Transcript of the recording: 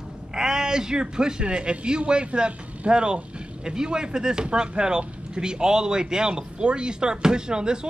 As you're pushing it, if you wait for that pedal, if you wait for this front pedal to be all the way down before you start pushing on this one,